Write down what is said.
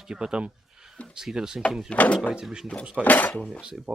Типа там скільки то сантиметрів допускається, більше не допускається, то вони все.